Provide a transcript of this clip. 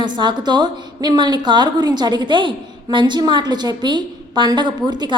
సాకుతో మిమ్మల్ని కారు గురించి అడిగితే మంచి మాటలు చెప్పి పండగ పూర్తి.